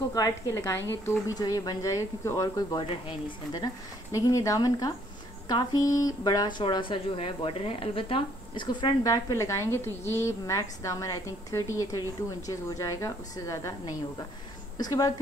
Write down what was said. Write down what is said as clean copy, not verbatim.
को काट के लगाएंगे तो भी जो ये बन जाएगा, क्योंकि और कोई बॉर्डर है नहीं इसके अंदर ना। लेकिन ये दामन का काफ़ी बड़ा चौड़ा सा जो है बॉर्डर है। अलबत्ता इसको फ्रंट बैक पे लगाएंगे तो ये मैक्स दामन I think 30 या 32 इंचेस हो जाएगा, उससे ज़्यादा नहीं होगा। उसके बाद।